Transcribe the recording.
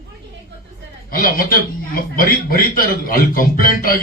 ಅಲ್ಲ, ಮತ್ತೆ ಬರೀತಾ ಇರೋದು ಅಲ್ಲಿ ಕಂಪ್ಲೇಂಟ್ ಆಗಿ.